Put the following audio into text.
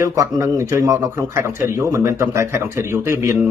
គាត់នឹងអញ្ជើញមកនៅក្នុងខេត្ត Ontario មិនមែនត្រឹមតែខេត្ត Ontario ទេមាន។